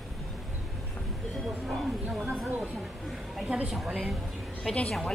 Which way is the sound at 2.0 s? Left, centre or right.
Right.